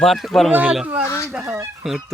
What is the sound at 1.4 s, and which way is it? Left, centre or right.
Speech, right.